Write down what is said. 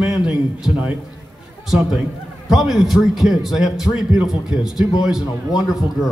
Demanding tonight something. Probably the three kids. They have three beautiful kids, two boys and a wonderful girl.